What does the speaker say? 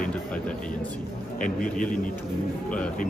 By the ANC, and we really need to move.